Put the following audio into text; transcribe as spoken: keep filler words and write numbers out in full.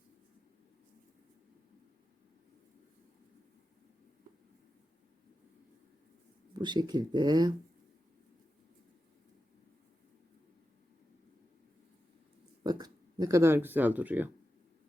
Bu şekilde. Bakın ne kadar güzel duruyor.